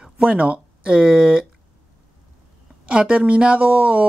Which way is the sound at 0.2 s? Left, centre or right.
Right.